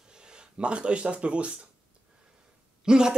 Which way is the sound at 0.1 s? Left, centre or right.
Right.